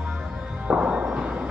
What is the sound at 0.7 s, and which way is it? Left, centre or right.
Music, centre.